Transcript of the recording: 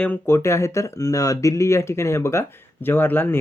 कोठे आहे? तर दिल्ली या ठिकाणी आहे बघा, जवाहरलाल.